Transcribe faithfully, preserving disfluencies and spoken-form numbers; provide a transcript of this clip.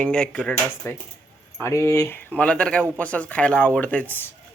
Accurate असते आणि मला तर काय उपवासच खायला आवडतेच.